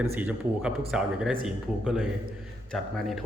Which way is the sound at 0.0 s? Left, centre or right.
Centre.